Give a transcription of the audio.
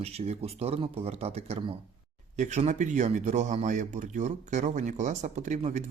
В яку сторону повертати кермо. Якщо на підйомі дорога має бордюр, керовані колеса потрібно.